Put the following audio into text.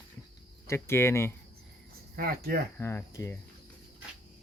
จักเกียร์นี่ ห้าเกียร์ ห้าเกียร์